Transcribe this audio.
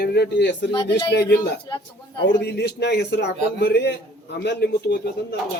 Candidate ಹೆಸರು ಈ ಲಿಸ್ಟ್ನ್ಯಾಗ ಇಲ್ಲ. ಅವ್ರದ್ದು ಈ ಲಿಸ್ಟ್ನ್ಯಾಗ ಹೆಸರು ಹಾಕೊಂಡ್ ಬರ್ರಿ, ಆಮೇಲೆ ನಿಮ್ಮ ತಗೋತೀವಿ ಅಂತ ನನಗೆ.